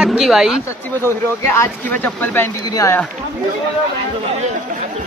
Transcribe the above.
की भाई सच्ची में सोच रहे हो कि आज की मैं चप्पल पहन के क्यों नहीं आया?